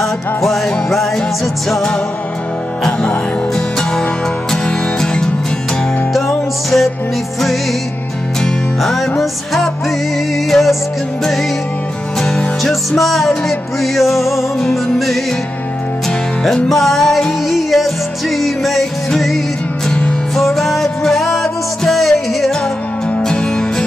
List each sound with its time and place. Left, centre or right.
0.0 s music: centre
8.4 s music: centre
12.2 s music: centre
16.4 s music: centre
19.9 s music: centre
20.3 s music: centre